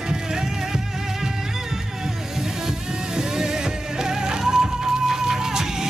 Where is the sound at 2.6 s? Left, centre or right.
Centre.